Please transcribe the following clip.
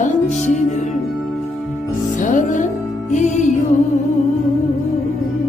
당신을 사랑해요.